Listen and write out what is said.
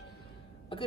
अगर।